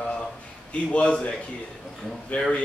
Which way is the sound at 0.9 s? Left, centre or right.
Left.